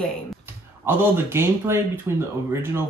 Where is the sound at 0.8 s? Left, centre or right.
Centre.